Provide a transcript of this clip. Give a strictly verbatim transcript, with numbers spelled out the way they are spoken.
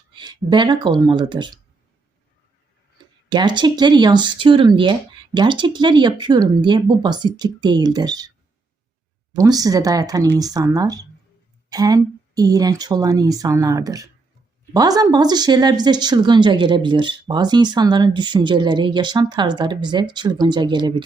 Berrak olmalıdır. Gerçekleri yansıtıyorum diye, gerçekleri yapıyorum diye bu basitlik değildir. Bunu size dayatan insanlar en iğrenç olan insanlardır. Bazen bazı şeyler bize çılgınca gelebilir. Bazı insanların düşünceleri, yaşam tarzları bize çılgınca gelebilir.